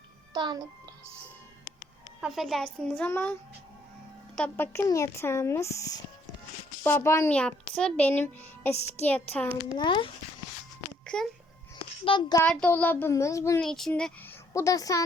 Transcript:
Dağınık biraz. Affedersiniz ama bu da bakın yatağımız. Babam yaptı. Benim eski yatağımla. Bakın. Bu da gardırobumuz. Bunun içinde bu da.